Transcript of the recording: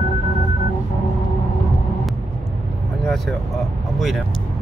안녕하세요. 아, 안 보이네요.